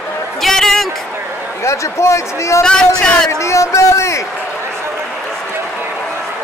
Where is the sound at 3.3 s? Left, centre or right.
Left.